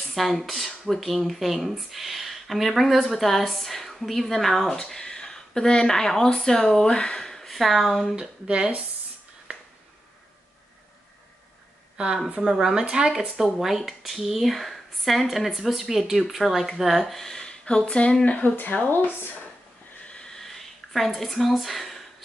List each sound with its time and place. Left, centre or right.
0.1 s speech: centre
4.7 s speech: centre
8.2 s speech: right
12.4 s speech: centre
13.2 s speech: centre
17.1 s speech: centre; by 18.5 s left
18.9 s speech: left
20.1 s a sound: left
20.3 s a sound: centre
21.4 s speech: centre